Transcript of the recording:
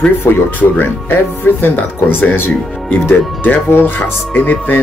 Pray for your children, everything that concerns you. If the devil has anything.